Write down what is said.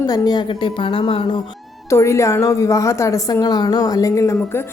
തന്നെയാകട്ടെ, പണമാണോ, തൊഴിലാണോ, വിവാഹ തടസ്സങ്ങളാണോ, അല്ലെങ്കിൽ നമുക്ക്